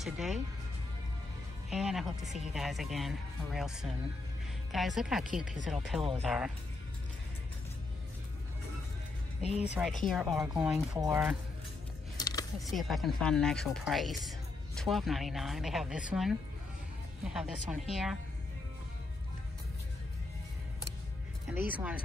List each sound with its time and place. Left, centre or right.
0.0 s a woman's voice: centre
1.7 s a woman's voice: centre
9.4 s speech: centre
10.0 s a woman's voice: centre
12.2 s a sound: centre
12.7 s a woman's voice: centre
21.5 s a woman's voice: centre